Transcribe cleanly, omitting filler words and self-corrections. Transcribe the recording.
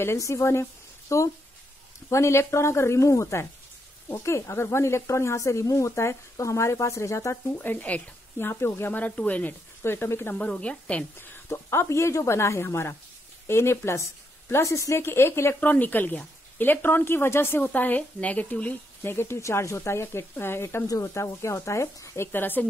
Valency 1 है, तो 1 electron अगर रिमूव होता है, ओके, अगर 1 इलेक्ट्रॉन यहाँ से रिमूव होता है तो हमारे पास रह जाता है 2 एंड 8, यहाँ पे हो गया हमारा 2 एंड 8, तो एटॉमिक नंबर हो गया 10। तो अब ये जो बना है हमारा Na plus, plus इसलिए कि एक इलेक्ट्रॉन निकल गया, इलेक्ट्रॉन की वजह से होता है नेगेटिव चार्ज होता है, या एटम जो होता है वो क्या होता है, एक तरह से।